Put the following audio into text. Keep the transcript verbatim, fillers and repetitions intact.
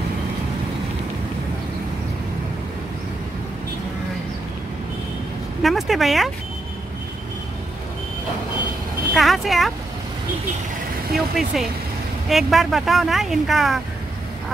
नमस्ते भैया, कहाँ से आप? यूपी से। एक बार बताओ ना इनका।